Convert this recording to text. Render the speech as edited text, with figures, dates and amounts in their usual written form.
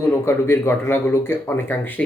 নৌকাডুবির ঘটনাগুলোকে অনেকাংশে।